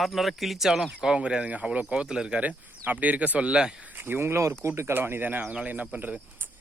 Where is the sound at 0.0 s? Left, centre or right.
Centre.